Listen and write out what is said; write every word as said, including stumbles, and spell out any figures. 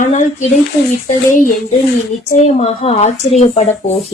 ஆனால் கிடைத்து விட்டதே என்று நீ நிச்சயமாக ஆச்சரியப்பட போகிறாய்.